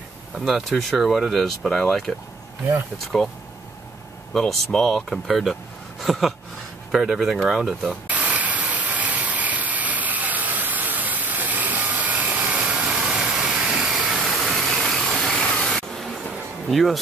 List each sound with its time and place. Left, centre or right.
0.3 s speech: centre
8.1 s a sound: right
12.9 s vehicle: centre
13.7 s a sound: centre
14.2 s vehicle: centre
15.6 s spray: centre
16.6 s speech: centre